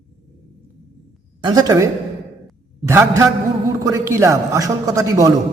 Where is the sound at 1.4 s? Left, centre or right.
Centre.